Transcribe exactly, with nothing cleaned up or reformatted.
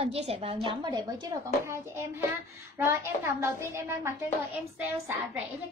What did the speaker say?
Mình chia sẻ vào nhóm và để với chế độ công khai cho em ha. Rồi em đồng đầu tiên em đang mặc trên người em sale xả rẻ cho.